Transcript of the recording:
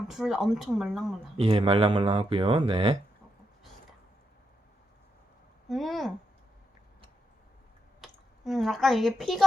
둘 다 엄청 말랑말랑. 예, 말랑말랑하고요. 네. 약간 이게 피가.